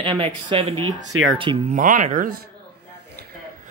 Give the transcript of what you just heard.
MX70 CRT monitors.